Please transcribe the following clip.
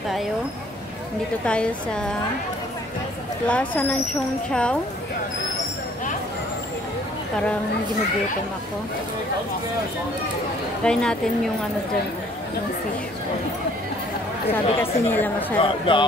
Tayo. Dito tayo sa Plaza ng Cheung Chau. Parang ginugutom ako. Try natin yung ano dyan, yung fish ball. Sabi kasi nila masarap daw.